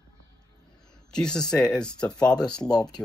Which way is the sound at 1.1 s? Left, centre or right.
Centre.